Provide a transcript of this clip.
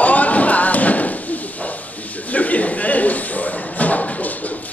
Look at this.